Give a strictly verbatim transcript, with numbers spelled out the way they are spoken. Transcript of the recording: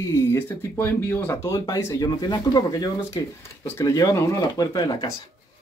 Este tipo de envíos a todo el país, ellos no tienen la culpa porque ellos son los que, los que le llevan a uno a la puerta de la casa.